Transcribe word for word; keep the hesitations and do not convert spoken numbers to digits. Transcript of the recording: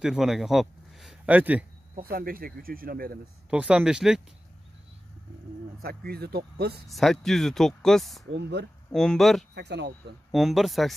Telefon ekan. Xo'p. Ayting. To'qson beshlik uchinchi nomerimiz. To'qson beshlik sakkiz yuz to'qqiz sakkiz yuz to'qqiz o'n bir o'n bir sakson olti. o'n bir.